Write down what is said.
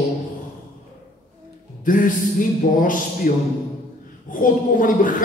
Dis nie baas speel nie. God kom aan die begin.